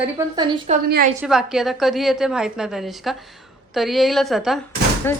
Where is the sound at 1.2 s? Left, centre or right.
Centre.